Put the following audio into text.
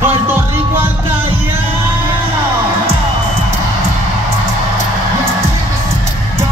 Puerto Rico al Callao.